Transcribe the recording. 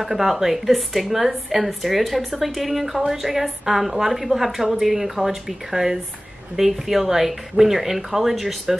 Talk about like the stigmas and the stereotypes of like dating in college, I guess. A lot of people have trouble dating in college because they feel like when you're in college, you're supposed